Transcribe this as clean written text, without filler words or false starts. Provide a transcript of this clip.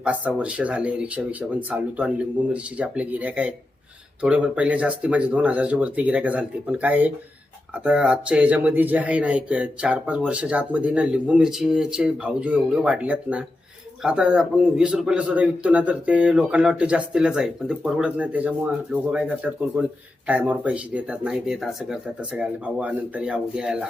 5-6 वर्ष झाले रिक्षा विक्षा पण चालवतो आणि लिंबू मिरचीचे आपले गिऱ्हाईक आहेत थोडेफार. पहिले जास्ती म्हणजे 2000च्या वरती गिऱ्हाईक झालते, पण काय आहे, आता आजच्या ह्याच्यामध्ये जे आहे ना, एक 4-5 वर्षाच्या आतमध्ये ना लिंबू मिरचीचे भाव जे एवढे वाढल्यात ना का आता आपण 20 रुपयाला सुद्धा विकतो ना, तर ते लोकांना वाटते जास्तीलाच आहे, पण ते परवडत नाही. त्याच्यामुळं लोक काय करतात, कोण कोण टायमावर पैसे देतात, नाही देत, असं करतात, तसं काय, भाऊ नंतर या, उद्या यायला.